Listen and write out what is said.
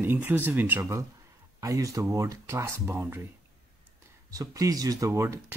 Inclusive interval, I use the word class boundary. So please use the word.